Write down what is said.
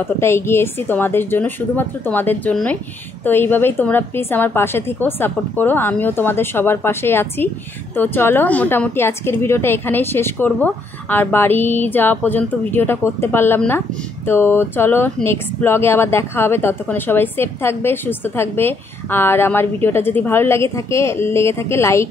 যতটা এগিয়ে এসেছি তোমাদের জন্য, শুধুমাত্র তোমাদের জন্যই। তো এইভাবেই তোমরা প্লিজ আমার পাশে থেকেও সাপোর্ট করো, আমিও তোমাদের সবার পাশেই আছি। তো চলো মোটামুটি আজকের ভিডিওটা এখানেই শেষ করব। আর বাড়ি যাওয়া পর্যন্ত ভিডিওটা করতে পারলাম না, তো চলো নেক্সট ব্লগে আবার দেখা হবে। ততক্ষণে সবাই সেফ থাকবে, সুস্থ থাকবে। আর আমার ভিডিওটা যদি ভালো লেগে থাকে লাইক।